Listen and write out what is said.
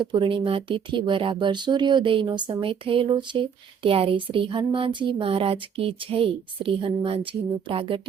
પૂર્ણિમા તિથિ બરાબર સૂર્યોદયનો સમય થયેલો છે, ત્યારે શ્રી હનુમાનજી મહારાજ કી જય. શ્રી હનુમાનજીનું પ્રાગટ્ય.